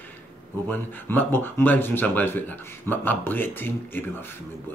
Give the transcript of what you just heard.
Ou konprann? Bon, m pral di nou sa m pral fè la. M ap brète m epi m ap fimen bwa.